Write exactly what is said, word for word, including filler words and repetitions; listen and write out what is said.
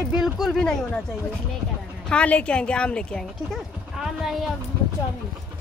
बिल्कुल भी नहीं होना चाहिए। हाँ लेके आएंगे, आम लेके आएंगे, ठीक है। आम नहीं, अब चाउमीन।